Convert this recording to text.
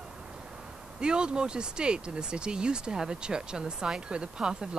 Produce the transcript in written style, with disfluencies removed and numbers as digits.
The Old Moat Estate in the city used to have a church on the site where the Path of